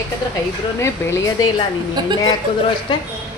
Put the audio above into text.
ಯಾಕಂದ್ರೆ ಐಬ್ರೋನೇ ಬೆಳೆಯೋದೇ ಇಲ್ಲ. ನೀನು ಎಣ್ಣೆ ಹಾಕಿದ್ರು ಅಷ್ಟೇ.